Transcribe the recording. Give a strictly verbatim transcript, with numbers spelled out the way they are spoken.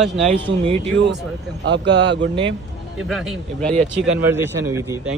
Nice to meet you. आपका good name? Ibrahim. Ibrahim, अच्छी conversation हुई थी। Thank.